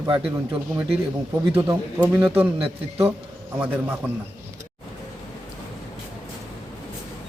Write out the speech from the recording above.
পার্টির অঞ্চল কমিটির এবং প্রবীণতম নেতৃত্ব আমাদের মাখন্না।